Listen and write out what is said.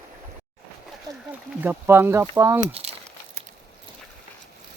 Gapang, gapang.